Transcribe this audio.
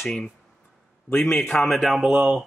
Leave me a comment down below.